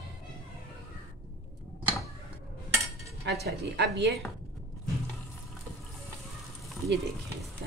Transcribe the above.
अच्छा जी, अब ये देखिए इस तरह।